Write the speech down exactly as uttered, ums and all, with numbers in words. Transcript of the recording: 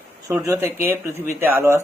সূর্য থেকে পৃথিবীতে আলো।